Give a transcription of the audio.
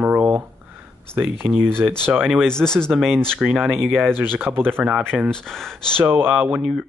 Roll so that you can use it. So anyways, this is the main screen on it, you guys. There's a couple different options. So when you